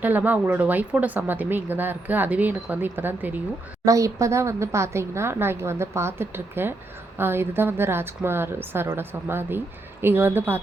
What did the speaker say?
இல்லாமல் அவங்களோட ஒய்ஃபோட சமாதியுமே இங்கே தான் இருக்குது. அதுவே எனக்கு வந்து இப்போ தான் தெரியும். நான் இப்போ தான் வந்து பார்த்தீங்கன்னா நான் இங்கே வந்து பார்த்துட்ருக்கேன். இதுதான் வந்து ராஜ்குமார் சாரோட சமாதி. இங்கே வந்து.